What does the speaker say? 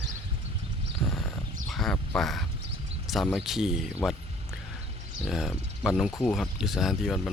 ผ้าป่า สามัคคีวัด บ้านหนองคูครับอยู่สถานที่วัดบ้าน